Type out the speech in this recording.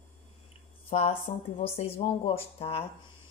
Façam que vocês vão gostar.